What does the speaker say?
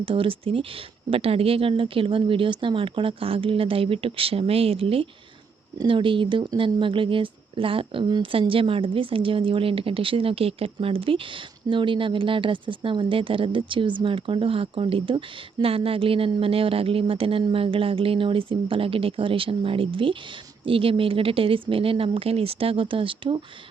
ತೋರಿಸ್ತೀನಿ. ಬಟ್ ಅಡುಗೆಗಳನ್ನ ಕೆಲವೊಂದು ವೀಡಿಯೋಸ್ನ ಮಾಡ್ಕೊಳಕ್ಕಾಗಲಿಲ್ಲ, ದಯವಿಟ್ಟು ಕ್ಷಮೆ ಇರಲಿ. ನೋಡಿ, ಇದು ನನ್ನ ಮಗಳಿಗೆ ಸಂಜೆ ಮಾಡಿದ್ವಿ. ಸಂಜೆ ಒಂದು 7-8 ಗಂಟೆ ಅಷ್ಟೊತ್ತಿಗೆ ನಾವು ಕೇಕ್ ಕಟ್ ಮಾಡಿದ್ವಿ. ನೋಡಿ, ನಾವೆಲ್ಲ ಡ್ರೆಸ್ಸಸ್ನ ಒಂದೇ ಥರದ್ದು ಚೂಸ್ ಮಾಡಿಕೊಂಡು ಹಾಕ್ಕೊಂಡಿದ್ದು. ನಾನಾಗಲಿ, ನನ್ನ ಮನೆಯವರಾಗಲಿ, ಮತ್ತು ನನ್ನ ಮಗಳಾಗಲಿ ನೋಡಿ ಸಿಂಪಲಾಗಿ ಡೆಕೋರೇಷನ್ ಮಾಡಿದ್ವಿ. ಹೀಗೆ ಮೇಲ್ಗಡೆ ಟೆರಿಸ್ ಮೇಲೆ ನಮ್ಮ ಕೈಲಿ ಎಷ್ಟಾಗುತ್ತೋ ಅಷ್ಟು.